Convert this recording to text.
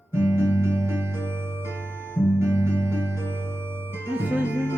Sözleri.